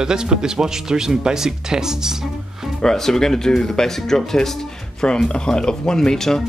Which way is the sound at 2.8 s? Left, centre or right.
Centre.